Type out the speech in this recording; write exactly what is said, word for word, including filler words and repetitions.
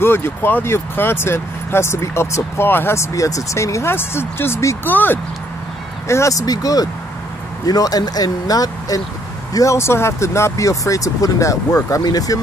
Good. Your quality of content has to be up to par. It has to be entertaining. It has to just be good. It has to be good. You know, and, and not, and you also have to not be afraid to put in that work. I mean, if you're